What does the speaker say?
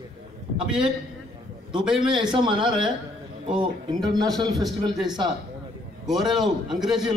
अब ये दुबई में ऐसा मना रहे, वो इंटरनेशनल फेस्टिवल जैसा, गोरे लोग, अंग्रेजी।